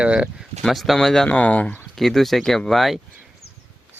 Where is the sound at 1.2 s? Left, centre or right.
Centre.